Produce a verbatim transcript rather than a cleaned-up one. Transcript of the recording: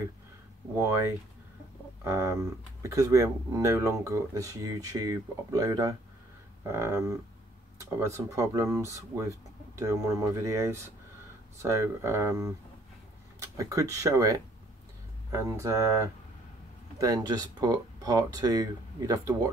Why, um, because we have no longer got this YouTube uploader, um, I've had some problems with doing one of my videos, so um, I could show it and uh, then just put part two. You'd have to watch.